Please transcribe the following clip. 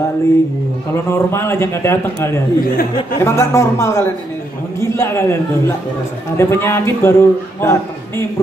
Bali. Iya, kalau normal aja nggak datang kalian. Iya. Emang nggak normal kalian ini. Emang gila kalian tuh. Gila gua rasa. Ada penyakit baru datang. Nih.